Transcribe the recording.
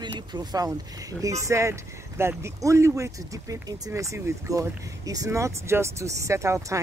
Really profound. He said that the only way to deepen intimacy with God is not just to set out time.